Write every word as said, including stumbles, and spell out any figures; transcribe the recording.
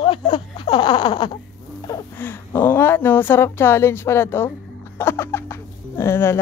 Oo nga, no. Sarap challenge pala to. Ano na lang.